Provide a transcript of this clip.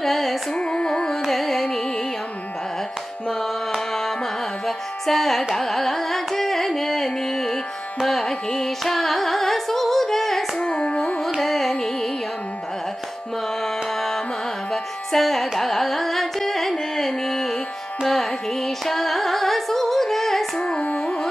Sudani Amba Mamava Sada Janani Mahishasura Sudani Amba Mamava Sada Janani Mahishasura.